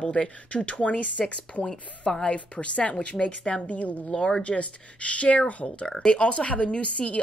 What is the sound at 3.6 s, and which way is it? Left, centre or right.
Speech, left.